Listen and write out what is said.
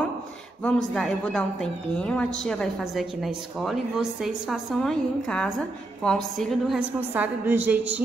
Eu vou dar um tempinho, a tia vai fazer aqui na escola e vocês façam aí em casa, com o auxílio do responsável, do jeitinho.